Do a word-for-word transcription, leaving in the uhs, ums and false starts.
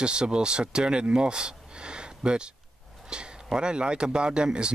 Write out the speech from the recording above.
Noticeable Saturnid moth, but what I like about them is